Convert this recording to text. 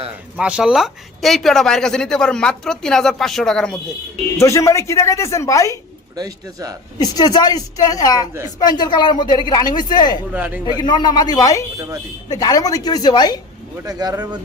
মাশাল্লাহ, এই পেয়ারটা ভাইয়ের কাছে নিতে পারেন মাত্র 3500 টাকার মধ্যে। জসিম ভাই, কি দেখাইতেছেন ভাই? ওটা stretcher. Stretcher spangle কালারের মধ্যে, এটা কি রানিং হয়েছে? Full running। এটা কি নর না মাদি ভাই? ওটা মাদি। এটা গাড়ির মধ্যে কি হয়েছে ভাই? ওটা গাড়ির মধ্যে।